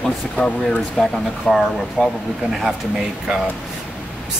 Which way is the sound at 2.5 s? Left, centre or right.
Centre.